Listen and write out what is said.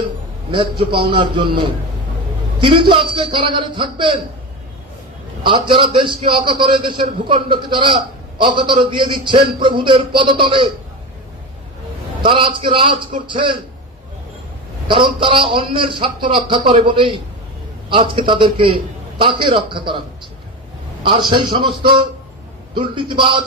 ন্যায্য পাওনার জন্য, তিনি তো আজকে কারাগারে থাকবেন। আর যারা দেশকে অকাতরে, দেশের ভূখণ্ডকে যারা অকাতরে দিয়ে দিচ্ছেন প্রভুদের পদতলে, তারা আজকে রাজ করছেন। কারণ তারা অন্যের স্বার্থ রক্ষা করে বলেই আজকে তাকে রক্ষা করা হচ্ছে। আর সেই সমস্ত দুর্নীতিবাজ।